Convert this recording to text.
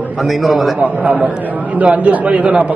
அந்த இன்னொரு மலை. ஆமா, இந்த 5 வருஷம் ஏதோ நான்.